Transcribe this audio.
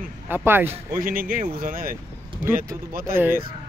Rapaz. Hoje ninguém usa, né, velho? Hoje é tudo bota gesso.